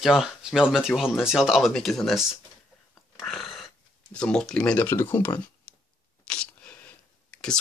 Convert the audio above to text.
Ja, som jag hade med till Johannes. Jag har inte använt mycket sen dess. Det är så måttlig mediaproduktion på den.